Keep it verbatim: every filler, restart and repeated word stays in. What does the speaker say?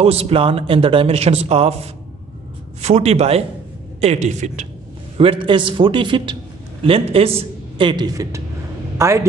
House plan in the dimensions of forty by eighty feet. Width is forty feet, length is eighty feet. I.